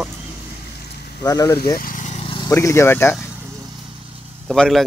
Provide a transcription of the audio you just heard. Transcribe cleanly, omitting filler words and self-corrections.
வேறு லெவலில் இருக்குது. பொறிக்கிளிக்க வேட்டை. இங்கே பாருங்களேன்.